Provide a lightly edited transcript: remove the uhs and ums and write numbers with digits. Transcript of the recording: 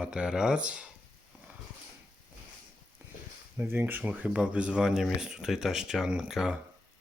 Materac. Największym chyba wyzwaniem jest tutaj ta ścianka.